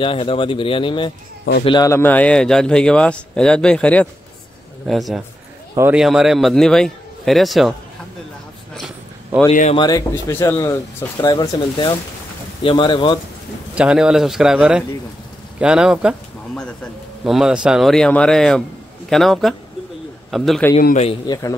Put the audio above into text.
हैदराबादी बिरयानी में। और फिलहाल हम आए हैं एजाज भाई के पास। एजाज भाई खैरियत? अच्छा। और ये हमारे मदनी भाई, खैरियत से हो? और ये हमारे एक स्पेशल सब्सक्राइबर से मिलते हैं हम, ये हमारे बहुत चाहने वाले सब्सक्राइबर हैं। क्या नाम आपका? मोहम्मद हसन। मोहम्मद हसन। और ये हमारे, क्या नाम आपका? अब्दुल कयूम भाई। ये खंडवा।